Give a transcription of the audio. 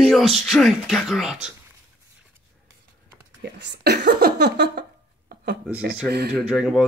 Your strength, Kakarot! Yes. This is turning into a Dragon Ball